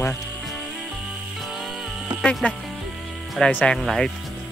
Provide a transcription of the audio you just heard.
Đây, đây. Ở đây Sang lại.